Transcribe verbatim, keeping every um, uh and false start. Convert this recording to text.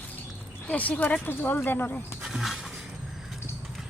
বেশি করে একটু জল দেন ওরে।